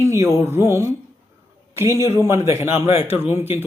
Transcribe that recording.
Your room. Clean your room মানে দেখেন, আমরা একটা রুম কিন্তু